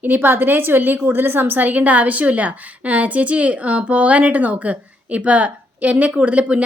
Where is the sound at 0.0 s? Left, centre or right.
Right.